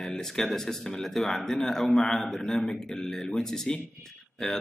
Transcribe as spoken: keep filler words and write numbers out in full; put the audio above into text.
SCADA system اللي هتبقى عندنا أو مع برنامج ال WinCC.